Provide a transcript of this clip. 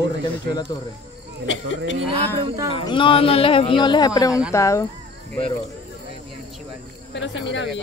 ¿Qué han dicho de la torre? De la torre. No, no les he preguntado. Pero se mira bien.